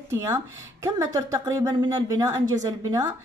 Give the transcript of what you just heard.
أيام، كم متر تقريبا من البناء أنجز البناء؟